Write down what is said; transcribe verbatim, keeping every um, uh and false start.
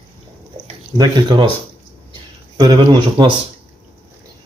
Декілька разів перевернули, щоб у нас.